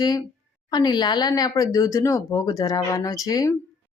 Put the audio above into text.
અને લાલાને આપણે દૂધનો ભોગ ધરાવવાનો છે.